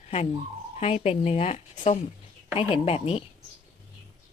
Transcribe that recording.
หั่นให้เป็นเนื้อส้มให้เห็นแบบนี้